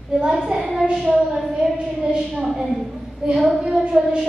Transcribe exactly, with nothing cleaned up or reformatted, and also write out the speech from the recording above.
We like to end our show with our favorite traditional ending. We hope you enjoy the show.